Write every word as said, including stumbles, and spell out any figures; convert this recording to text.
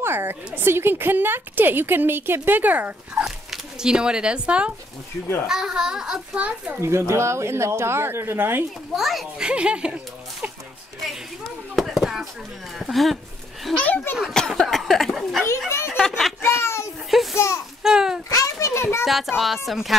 So you can connect it. You can make it bigger. Do you know what it is, though? What you got? Uh-huh, a puzzle. You gonna be able to get it Glow in the dark. all together tonight? What? Okay, could you go a little bit faster than that? I opened it. You did the best. I opened another That's awesome, Kat.